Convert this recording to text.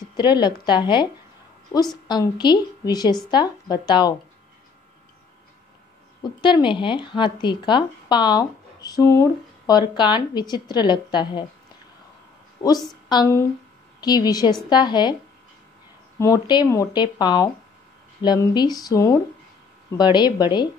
विचित्र लगता है, उस अंग की विशेषता बताओ। उत्तर में है, हाथी का पाँव, सूंड और कान विचित्र लगता है। उस अंग की विशेषता है मोटे मोटे पाँव, लंबी सूंड, बड़े बड़े।